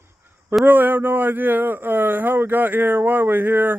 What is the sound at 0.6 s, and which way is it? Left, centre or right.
A man's voice, right.